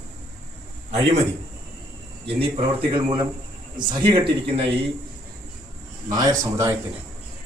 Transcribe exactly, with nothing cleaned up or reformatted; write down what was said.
അഴിമതി എന്നീ പ്രവൃത്തികൾ മൂലം സഹികെട്ടിരിക്കുന്ന ഈ നായർ സമുദായത്തിന്.